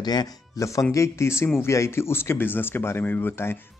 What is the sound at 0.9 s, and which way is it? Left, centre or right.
Speech, left.